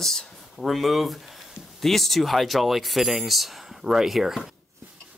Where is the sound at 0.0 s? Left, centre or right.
Centre.